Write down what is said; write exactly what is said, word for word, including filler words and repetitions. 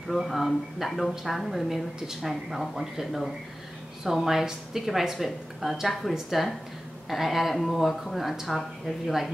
ព្រោះដាក់ដូងច្រើនវាមានរសជាតិឆ្ងាញ់បងប្អូនចូលចិត្តដូង So my sticky rice with uh, jackfruit is done, and I added more coconut on top if you like.